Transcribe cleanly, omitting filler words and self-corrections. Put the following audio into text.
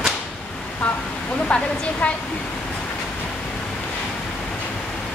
好，我们把这个揭开。